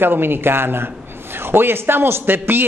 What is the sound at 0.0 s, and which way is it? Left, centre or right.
A man's voice, right.